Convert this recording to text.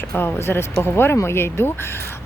Зараз поговоримо, я йду.